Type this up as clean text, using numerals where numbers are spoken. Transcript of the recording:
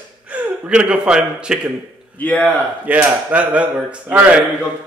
We're going to go find chicken. Yeah. Yeah, that works. Yeah, all right. We go.